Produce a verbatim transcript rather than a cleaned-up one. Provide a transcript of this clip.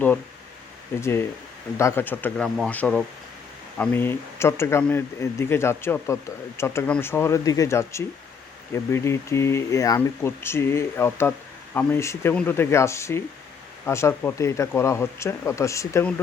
এই যে ঢাকা চট্টগ্রাম মহাসড়ক, আমি চট্টগ্রামের দিকে যাচ্ছি, অর্থাৎ চট্টগ্রাম শহরের দিকে যাচ্ছি। এই ভিডিওটি আমি করছি, অর্থাৎ আমি সীতাকুণ্ড থেকে আসছি, আসার পথে এটা করা হচ্ছে, অর্থাৎ সীতাকুণ্ড।